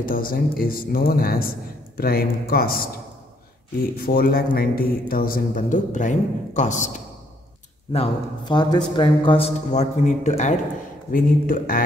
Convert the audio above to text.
Thousand is known as prime cost. ಈ 4,90,000 ಬಂದು prime cost. Now for this prime cost, what we need to add? We need to add.